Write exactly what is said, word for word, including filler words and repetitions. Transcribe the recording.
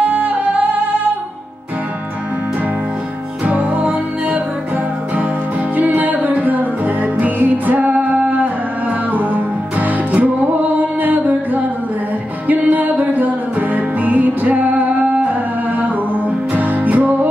You're never gonna let, you're never gonna let me down. You're never gonna let, you're never gonna let me down. You're